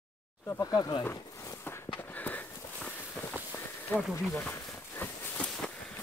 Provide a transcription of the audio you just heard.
پکا کھڑا ہے۔